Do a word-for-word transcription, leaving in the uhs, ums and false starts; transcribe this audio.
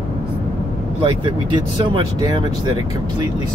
Like that we did so much damage that it completely